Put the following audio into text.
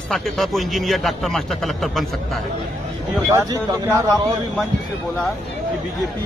के तहत वो engineer, doctor, master, collector बन सकता है। जी, कंगना आपने भी मंच से बोला कि बीजेपी।